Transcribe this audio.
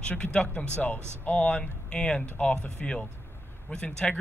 Should conduct themselves on and off the field with integrity.